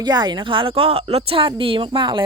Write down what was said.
ใหญ่นะคะ แล้วก็รสชาติดีมากๆเลย